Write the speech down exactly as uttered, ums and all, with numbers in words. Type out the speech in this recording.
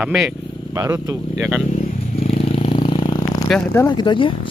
Rame baru tuh ya kan. Ya udahlah gitu aja.